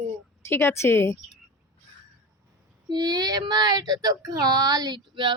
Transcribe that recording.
ঠিক আছে। এ মা, এটা তো খালি, তুমি।